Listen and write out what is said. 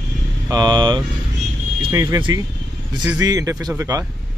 इसमें you can see this is the interface of the car.